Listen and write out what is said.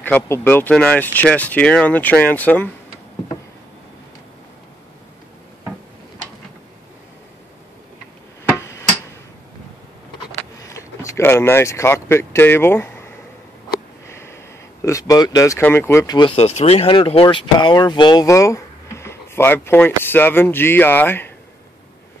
Couple built-in ice chest here on the transom. It's got a nice cockpit table. This boat does come equipped with a 300 horsepower Volvo 5.7 GI.